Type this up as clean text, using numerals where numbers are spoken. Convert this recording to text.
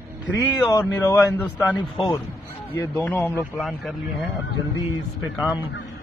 3 और निरहुआ हिंदुस्तानी 4, ये दोनों हम लोग प्लान कर लिए हैं। अब जल्दी इस पे काम।